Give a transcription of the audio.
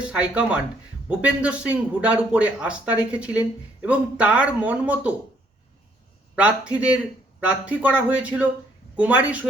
High command ভূপেন্দর Singh হুডার উপরে আস্থা রেখেছিলেন এবং তার মন মতো প্রার্থীদের প্রার্থী করা হয়েছিল। কুমারী।